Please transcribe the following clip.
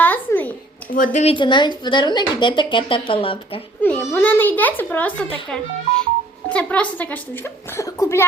Класний. От дивіться, навіть в подарунок іде така тапалапка. Ні, вона не йде, це просто таке. Це просто така штучка. Купляю.